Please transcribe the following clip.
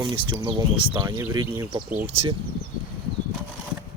Повністю в новому стані, в рідній упаковці.